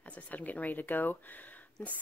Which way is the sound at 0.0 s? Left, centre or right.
Centre.